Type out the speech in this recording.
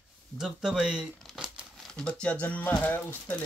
जब तक भाई बच्चा जन्मा है उस तै।